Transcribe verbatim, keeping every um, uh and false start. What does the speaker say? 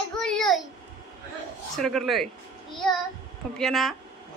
गोरलै। सोर गोरलै? बियो। फफियाना।